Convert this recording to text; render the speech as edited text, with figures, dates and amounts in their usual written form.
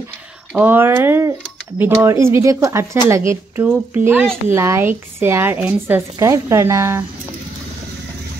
और इस वीडियो को अच्छा लगे तो please like, share and subscribe करना।